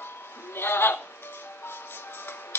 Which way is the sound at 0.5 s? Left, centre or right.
Left.